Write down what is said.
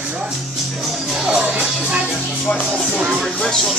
Your request.